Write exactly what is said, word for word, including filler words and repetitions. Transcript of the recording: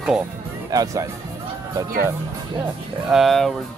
Cool outside. But uh, yeah, uh, we're.